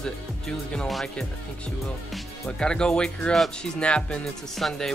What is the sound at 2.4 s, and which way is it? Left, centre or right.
Speech, centre.